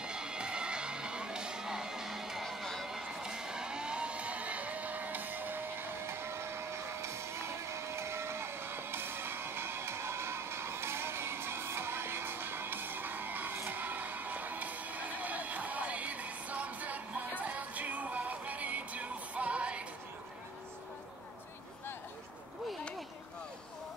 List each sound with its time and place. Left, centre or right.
0.0 s music: centre
2.9 s music: centre